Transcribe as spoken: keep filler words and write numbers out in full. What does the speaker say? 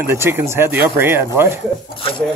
The chickens had the upper hand, what?